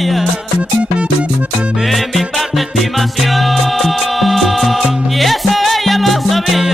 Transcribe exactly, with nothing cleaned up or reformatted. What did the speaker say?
De mi parte estimación, y eso ella lo sabía.